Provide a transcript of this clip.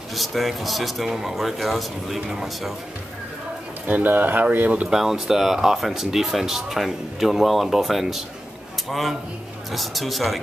Just staying consistent with my workouts and believing in myself. And how are you able to balance the offense and defense, doing well on both ends? It's a two-sided